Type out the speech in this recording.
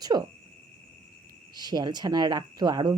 শিয়াল ছানার রাগ তো আরও।